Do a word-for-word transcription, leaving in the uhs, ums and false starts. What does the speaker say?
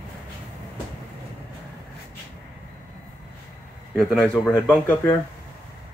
You got the nice overhead bunk up here.